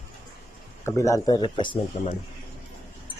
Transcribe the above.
Kabilaan pa yung replacement naman.